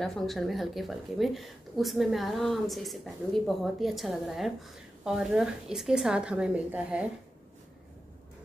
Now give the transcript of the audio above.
Function में हल्के फुल्के में, तो उसमें मैं आराम से इसे पहनूंगी, बहुत ही अच्छा लग रहा है। और इसके साथ हमें मिलता है।